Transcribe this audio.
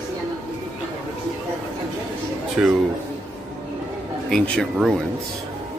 To ancient ruins.